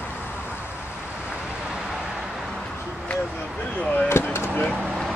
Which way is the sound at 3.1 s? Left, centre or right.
Centre.